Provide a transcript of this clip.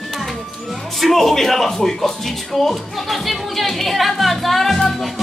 Si mohu vyhrabat svoji kostičku? No to si můžeš vyhrabat, zahrabat.